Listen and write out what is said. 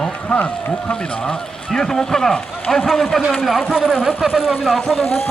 칸, 모카입니다. 뒤에서 모카가 아웃코너로 빠져나갑니다. 아웃코너로 모카 빠져나갑니다. 아웃코너로 모카.